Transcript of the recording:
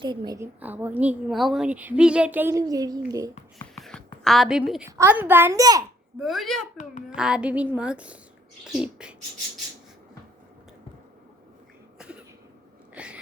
Etmedim. Aboneyim abone. Biletlerim cebimde. Abim, abi bende. Böyle yapıyorum ya. Abimin max tip.